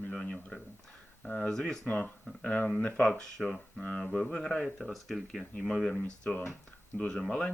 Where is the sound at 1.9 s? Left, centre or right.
Left.